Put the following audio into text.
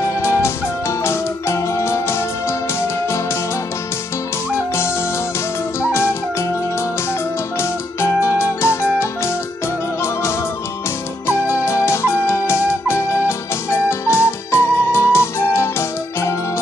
(no speech)